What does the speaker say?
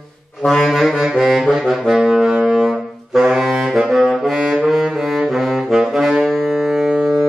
(no speech)